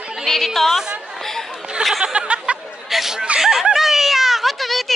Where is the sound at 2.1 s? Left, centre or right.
Right.